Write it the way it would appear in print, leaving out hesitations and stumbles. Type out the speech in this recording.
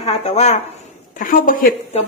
คะ แต่ว่าถ้าเฮาบ่เฮ็ดก็